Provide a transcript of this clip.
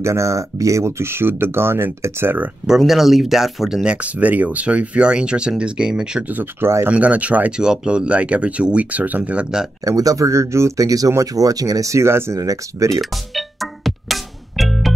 Gonna be able to shoot the gun and etc. But I'm gonna leave that for the next video. So if you are interested in this game, make sure to subscribe. I'm gonna try to upload like every 2 weeks or something like that. And without further ado, thank you so much for watching, and I see you guys in the next video.